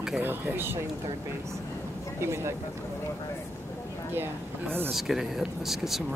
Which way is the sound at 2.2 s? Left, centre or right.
Right.